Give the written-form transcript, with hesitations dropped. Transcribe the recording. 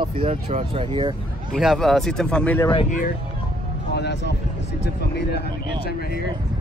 Fidel trucks right here. We have System Familia right here. Oh, that's all System Familia having a good time right here.